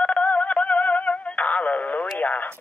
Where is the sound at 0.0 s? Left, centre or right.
Left.